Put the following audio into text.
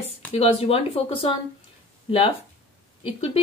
Because you want to focus on love. It could be.